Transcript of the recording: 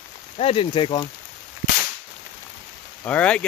That didn't take long. All right,